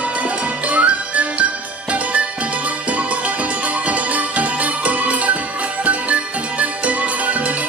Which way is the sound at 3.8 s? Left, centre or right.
Right.